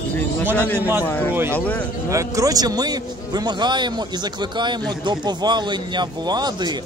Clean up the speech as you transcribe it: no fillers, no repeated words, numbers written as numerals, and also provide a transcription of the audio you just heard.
У мене нема зброї. Але, ну, Коротше, ми вимагаємо і закликаємо до повалення влади.